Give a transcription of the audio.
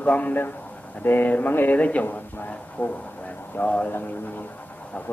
Gɔmde, adeer maŋeth acï wën mɛt, ku wɛ̈t cɔl aŋic nyïïr.